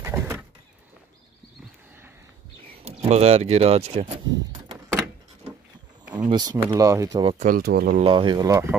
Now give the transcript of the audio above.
बगैर गिराज के। बिस्मिल्लाह तवक्कलतु अलल्लाहि वला।